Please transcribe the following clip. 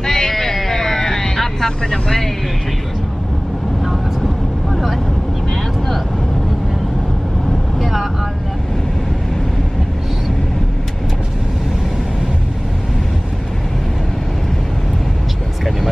Up, up and away. Oh, that's cool. Oh, look, that's a Minnie Mouse, look. Yeah. Che va al... Ci